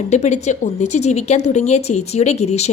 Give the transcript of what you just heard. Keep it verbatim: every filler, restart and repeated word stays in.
കണ്ടുപിടിച്ച് ഒന്നിച്ചു ജീവിക്കാൻ തുടങ്ങിയ ചേച്ചിയുടെ ഗിരീഷ്.